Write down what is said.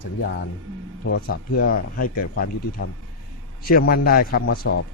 สัญญาณโทรศัพท์เพื่อให้เกิดความยุติธรรม เชื่อมั่นได้ครับมาสอบ